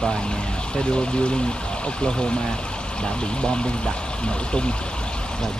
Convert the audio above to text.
Tòa nhà Federal Building ở Oklahoma đã bị bom biên đặt nổ tung và.